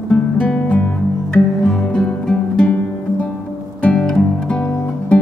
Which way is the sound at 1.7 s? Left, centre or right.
Centre.